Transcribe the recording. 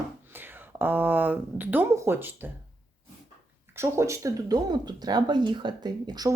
Додому хочете? Якщо хочете додому, то треба їхати. Якщо